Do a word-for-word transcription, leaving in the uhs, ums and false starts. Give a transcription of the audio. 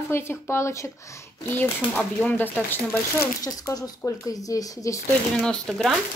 У этих палочек. И, в общем, объем достаточно большой. Я вам сейчас скажу, сколько здесь. Здесь сто девяносто грамм.